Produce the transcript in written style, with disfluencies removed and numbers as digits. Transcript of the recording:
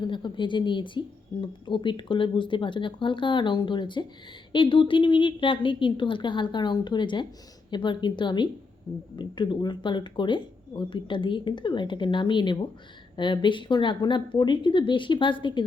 দেখো ভেজে নিয়েছি, ও পিঠ করলে বুঝতে পারছো, দেখো হালকা রং ধরেছে। এই 2-3 মিনিট রাখলেই কিন্তু হালকা হালকা রং ধরে যায়। এবার কিন্তু আমি একটু উলট পালট করে ওই পিঠটা দিয়ে কিন্তু এবার এটাকে নামিয়ে নেব। বেশিক্ষণ রাখবো না, পনির কিন্তু বেশি ভাজলে কিন্তু।